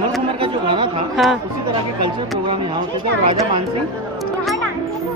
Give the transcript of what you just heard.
घूमर का जो गाना था, हाँ। उसी तरह के कल्चरल प्रोग्राम यहाँ होते थे। और राजा मानसिंह।